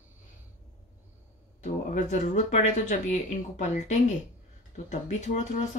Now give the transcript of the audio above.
तो अगर ज़रूरत पड़े तो जब ये इनको पलटेंगे तो तब भी थोड़ा थोड़ा सा।